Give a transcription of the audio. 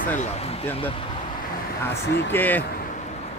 Hacerla, ¿me entiendes? Así que.